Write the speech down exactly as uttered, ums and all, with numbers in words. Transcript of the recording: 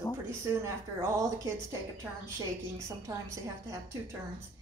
So pretty soon after all the kids take a turn shaking, sometimes they have to have two turns.